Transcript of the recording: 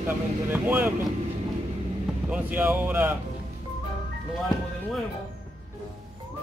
De mueble. Entonces ahora lo armo de nuevo.